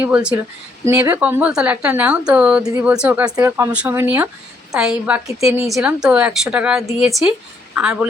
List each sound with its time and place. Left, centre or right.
0.0 s a woman's voice: centre